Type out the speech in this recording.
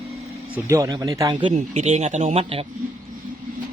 สุดยอดนะครับวันนี้ทางขึ้นปิดเองอัตโนมัตินะครับ